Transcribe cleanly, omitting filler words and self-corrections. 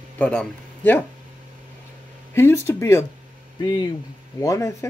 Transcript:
But, yeah. He used to be a B1, I think.